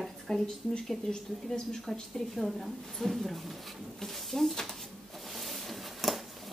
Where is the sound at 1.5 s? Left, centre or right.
Centre.